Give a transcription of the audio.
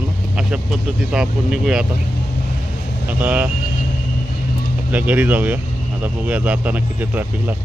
अशा पद्धतीचं आपण निघूया आता. आता आपल्या घरी जाऊया. आता बघूया जाताना किती ट्रॅफिक लागतं.